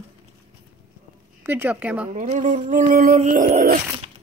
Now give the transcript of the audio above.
Good job, camera.